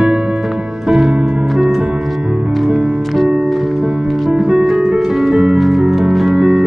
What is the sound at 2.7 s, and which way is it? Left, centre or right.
Music, right.